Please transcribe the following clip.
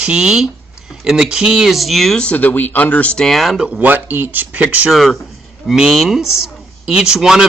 Key, and the key is used so that we understand what each picture means. Each one of